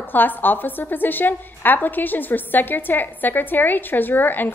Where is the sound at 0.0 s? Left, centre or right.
Left.